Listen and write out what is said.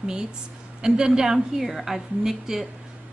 Meets. And then down here, I've nicked it.